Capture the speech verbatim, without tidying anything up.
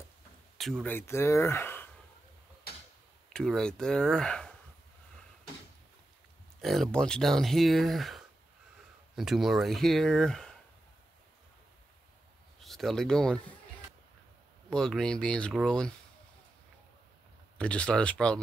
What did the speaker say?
Two right there. Two right there. And a bunch down here. And two more right here. Steadily going. More green beans growing. They just started sprouting.